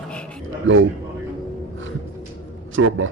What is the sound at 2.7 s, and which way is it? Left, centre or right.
Speech, right.